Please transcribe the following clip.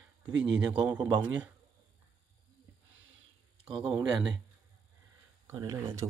Quý vị nhìn xem có một con bóng nhé. Có bóng đèn này. Còn đấy là đèn chống.